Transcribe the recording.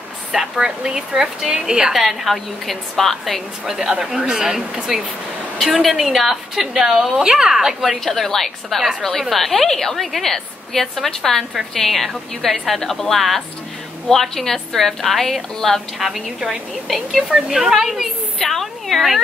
Separately thrifting, but then how you can spot things for the other person, because we've tuned in enough to know like what each other likes. So that was really fun. Hey, oh my goodness, we had so much fun thrifting. I hope you guys had a blast watching us thrift. I loved having you join me. Thank you for driving down here.